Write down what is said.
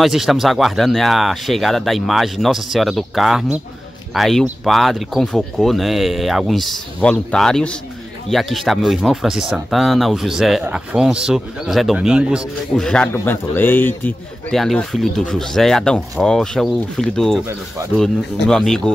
Nós estamos aguardando, né, a chegada da imagem Nossa Senhora do Carmo. Aí o padre convocou, né, alguns voluntários. E aqui está meu irmão Francisco Santana, o José Afonso, José Domingos, o Jardo Bento Leite, tem ali o filho do José, Adão Rocha, o filho do meu amigo.